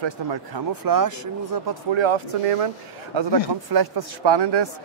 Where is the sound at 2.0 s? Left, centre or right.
Right.